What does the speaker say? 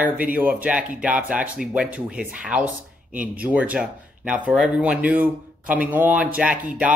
Video of Jackie Dobbs. I actually went to his house in Georgia. Now, for everyone new coming on, Jackie Dobbs.